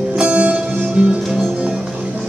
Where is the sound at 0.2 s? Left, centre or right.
Right.